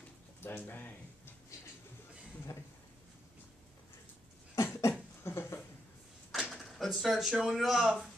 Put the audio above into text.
Bang bang. Let's start showing it off.